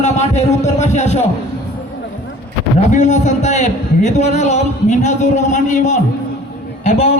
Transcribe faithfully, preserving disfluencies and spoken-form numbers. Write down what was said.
মাঠের উত্তর পাশে আসো। রাফিউল হাসান তায়েব, রিদওয়ান আলম, মিনহাজুর রহমান ইমন এবং।